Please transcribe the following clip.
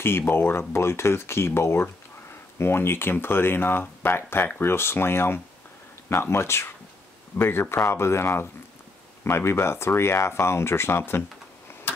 Keyboard, a Bluetooth keyboard. One you can put in a backpack real slim. Not much bigger probably than maybe about 3 iPhones or something.